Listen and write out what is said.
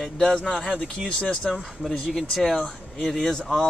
It does not have the Q system, but as you can tell, it is all